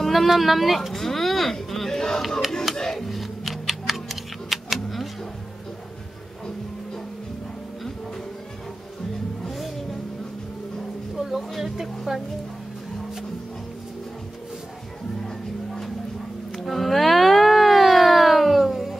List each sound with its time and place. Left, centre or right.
0.0 s a sound: centre
2.7 s tick-tock: centre
11.2 s speech: centre
12.1 s speech: centre
15.2 s music: centre
16.5 s a sound: centre